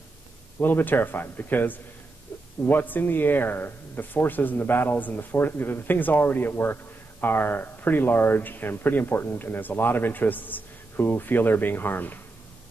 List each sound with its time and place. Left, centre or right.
0.6 s speech: left